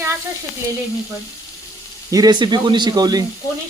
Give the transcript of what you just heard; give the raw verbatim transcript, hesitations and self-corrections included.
असं शिकलेले मी पण. ही रेसिपी कोणी शिकवली? कोणी.